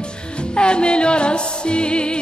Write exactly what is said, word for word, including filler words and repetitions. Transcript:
É melhor assim.